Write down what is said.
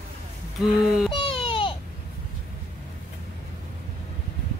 Boo.